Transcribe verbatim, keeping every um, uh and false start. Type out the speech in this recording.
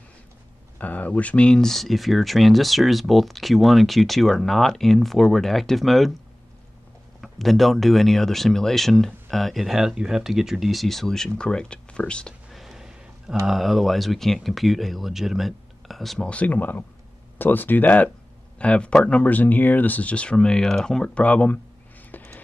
Uh, which means if your transistors, both Q one and Q two, are not in forward active mode, then don't do any other simulation. Uh, it has, you have to get your D C solution correct first. Uh, otherwise, we can't compute a legitimate, uh, small signal model. So let's do that. I have part numbers in here. This is just from a, uh, homework problem.